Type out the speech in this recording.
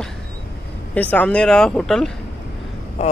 ये सामने रहा होटल।